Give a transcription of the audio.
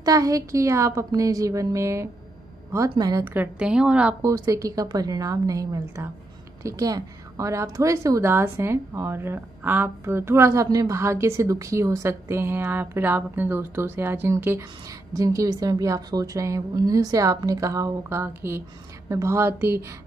है कि आप अपने जीवन में बहुत मेहनत करते हैं और आपको उस तरीके का परिणाम नहीं मिलता, ठीक है, और आप थोड़े से उदास हैं और आप थोड़ा सा अपने भाग्य से दुखी हो सकते हैं, या फिर आप अपने दोस्तों से या जिनके जिनके विषय में भी आप सोच रहे हैं उन्हीं से आपने कहा होगा कि मैं बहुत ही